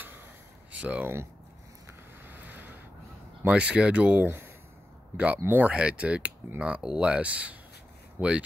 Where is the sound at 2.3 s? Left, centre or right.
Right.